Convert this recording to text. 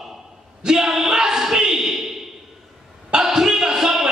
There must be a trigger somewhere.